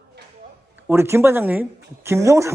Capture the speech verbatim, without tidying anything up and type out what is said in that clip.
우리 김 반장님, 김용석.